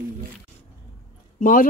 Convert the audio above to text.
Mağara.